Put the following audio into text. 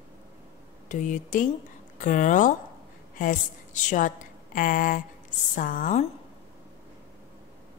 Do you think girl has short A sound?